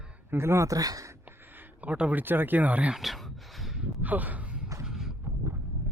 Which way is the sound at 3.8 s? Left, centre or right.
Right.